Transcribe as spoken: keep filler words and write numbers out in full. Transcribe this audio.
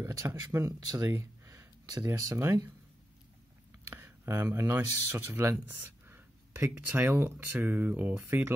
Attachment to the to the S M A. Um, a nice sort of length pigtail to or feed.